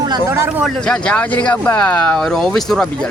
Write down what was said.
தொடர்பு கொள்ளுவேன். சாவச்சேரிக்கா இப்போ ஒரு ஆஃபீஸ் துறப்பிச்சல்.